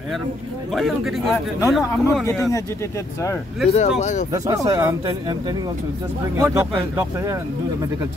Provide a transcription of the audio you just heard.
Why are you getting agitated? No, I'm not getting agitated, sir. Let's talk. That's why, sir, I'm telling also, just bring your doctor here and do the medical check.